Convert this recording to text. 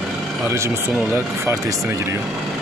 Aracımız son olarak far testine giriyor.